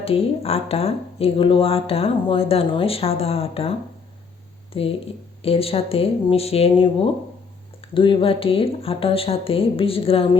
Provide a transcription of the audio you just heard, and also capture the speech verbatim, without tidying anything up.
আটা, এগুলো আটা, ময়দা নয়, সাদা আটা। তো এর সাথে মিশিয়ে নিব। দুই বাটির আটার সাথে বিশ গ্রাম।